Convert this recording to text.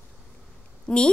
你。